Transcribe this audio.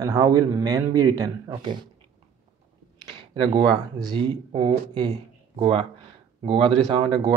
And how will man be written? Okay, এতিয়া গোৱা, GOA, Goa. Goa যদি চাওঁ, এতিয়া গোৱা।